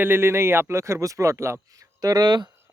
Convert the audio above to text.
आलेली नाही आपलं खरबूज प्लॉटला. तर.